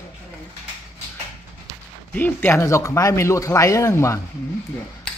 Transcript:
នេះផ្ទះនៅស្រុកខ្មែរមានលក់ថ្លៃហ្នឹងហ្មង។